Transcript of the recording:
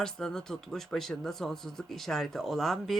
Arslanı tutmuş, başında sonsuzluk işareti olan bir